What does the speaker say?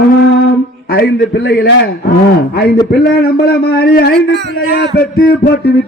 ஐந்து பிள்ளைகளை, ஐந்து பிள்ளை நம்மள மாதிரி ஐந்து பிள்ளைய பெத்து போட்டு.